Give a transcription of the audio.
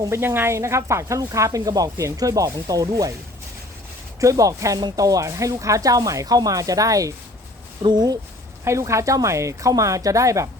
เป็นยังไงนะครับ ฝากถ้าลูกค้าเป็นกระบอกเสียงช่วยบอกบางโตด้วย ช่วยบอกแทนบางโตอ่ะให้ลูกค้าเจ้าใหม่เข้ามาจะได้ รู้ ให้ลูกค้าเจ้าใหม่เข้ามาจะได้แบบ